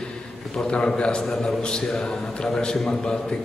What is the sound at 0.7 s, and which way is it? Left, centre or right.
A man's voice, centre.